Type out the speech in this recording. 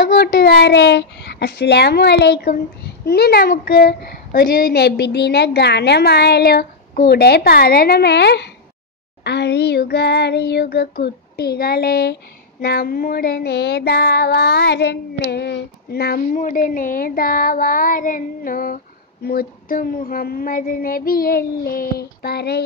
കൂട്ടുകാരെ, അസ്സലാമു അലൈക്കും. ഇനി നമുക്ക് ഒരു നബിദിന ഗാനമായാലോ? കൂടെ പാടണമേ. അറിയുക അറിയുക കുട്ടികളെ, നമ്മുടെ നേതാവാരെന്ന്, നമ്മുടെ നേതാവാരെന്നോ മുത്തു മുഹമ്മദ് നബിയല്ലേ.